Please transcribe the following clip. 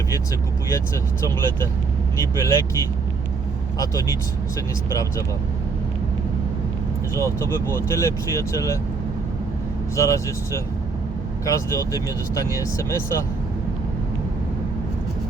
Wiecie, kupujecie ciągle te niby leki, a to nic się nie sprawdza wam. So, to by było tyle, przyjaciele. Zaraz jeszcze każdy ode mnie dostanie SMS-a.